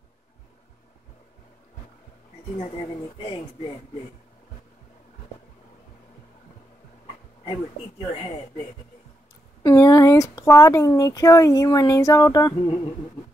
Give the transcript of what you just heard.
I do not have any fangs, blah, blah. I will eat your hair, blah, blah. Yeah, he's plotting to kill you when he's older.